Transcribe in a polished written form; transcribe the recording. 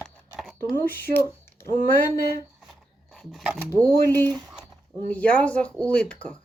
Тому що у мене болі у м'язах, у литках.